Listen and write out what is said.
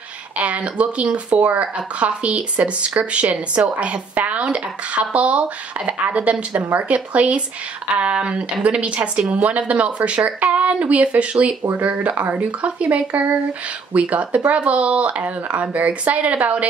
And looking for a coffee subscription. So I have found a couple. I've added them to the marketplace. I'm gonna be testing one of them out for sure. And we officially ordered our new coffee maker. We got the Breville and I'm very excited about it.